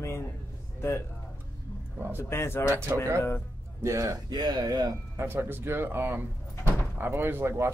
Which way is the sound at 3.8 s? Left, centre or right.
Right.